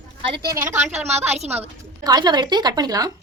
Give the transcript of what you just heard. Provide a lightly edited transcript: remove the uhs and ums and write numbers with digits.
அது தேவையான கார்ன்ஃப்ளவர் மாவு, அரிசி மாவு. காலிஃப்ளவர் எடுத்து கட் பண்ணிக்கலாம்.